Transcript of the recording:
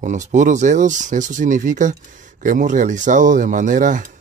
Con los puros dedos. Eso significa que hemos realizado de manera